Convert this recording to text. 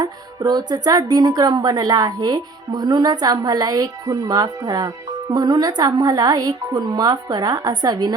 रोजचा दिनक्रम बनला आहे. म्हणूनच आम्हाला एक खून माफ करा, म्हणूनच आम्हाला एक खून माफ करा असा.